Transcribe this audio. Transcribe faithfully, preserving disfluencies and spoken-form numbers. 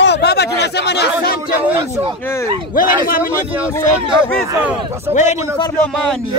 Baba, tunasema ni asante Mungu. Wewe ni mwaminifu Mungu wetu. Wewe ni mfalme wa amani.